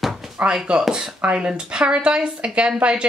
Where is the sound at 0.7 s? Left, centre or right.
Right.